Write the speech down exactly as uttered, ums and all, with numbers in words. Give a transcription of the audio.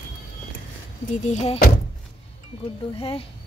दीदी है, गुड्डू है।